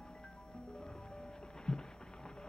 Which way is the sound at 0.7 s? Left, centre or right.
Left.